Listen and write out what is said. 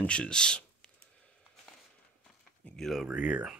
Inches. Get over here.